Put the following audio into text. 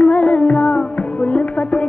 मरना उल्फत।